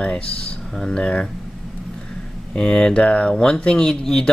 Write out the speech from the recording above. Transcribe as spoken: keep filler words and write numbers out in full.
Nice on there. And uh, one thing you, you don't